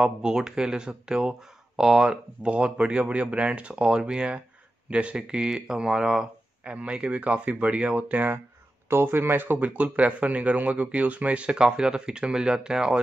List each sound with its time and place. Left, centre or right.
0.0 s speech: centre; by 8.4 s right
8.8 s speech: right; by 13.0 s centre